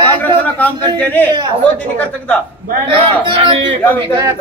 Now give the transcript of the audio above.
कांग्रेस ना काम कर दिया नहीं, मोदी नहीं कर सकता। मैंने।